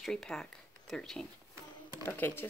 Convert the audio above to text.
Mystery Pack 13. Okay, just